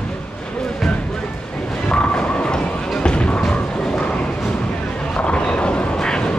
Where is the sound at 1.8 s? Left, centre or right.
Left.